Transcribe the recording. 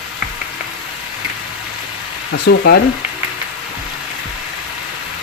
Asukal.